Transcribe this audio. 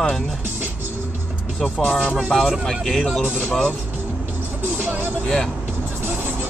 So far, I'm about at my gate, a little bit above. Yeah.